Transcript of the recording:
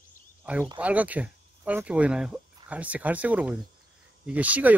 아, 요거 빨갛게 보이나요? 갈색으로 보이네. 이게 씨가.